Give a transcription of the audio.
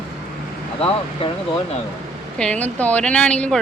അതാ കിഴങ്ങ് തോരനാകണം. കിഴങ്ങ് തോരനാണെങ്കിലും.